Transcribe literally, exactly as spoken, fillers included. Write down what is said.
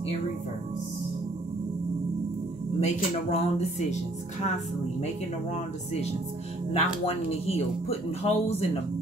In reverse. Making the wrong decisions, constantly making the wrong decisions, not wanting to heal, putting holes in the